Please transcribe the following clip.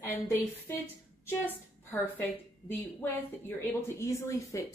And they fit just perfect. The width, you're able to easily fit